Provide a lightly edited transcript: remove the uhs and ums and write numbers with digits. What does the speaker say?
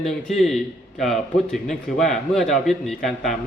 หนึ่งที่ พูดถึงนั่นคือว่าเมื่อดาวิดหนีการตาม